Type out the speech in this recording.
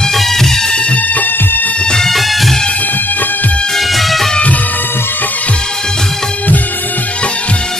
(no speech)